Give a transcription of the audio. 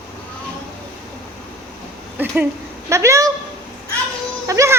Bablu, Bablu.